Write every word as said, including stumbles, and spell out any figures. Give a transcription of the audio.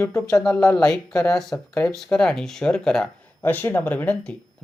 YouTube चॅनलला like करा, subscribe करा आणि शेअर करा अशी नम्र विनंती.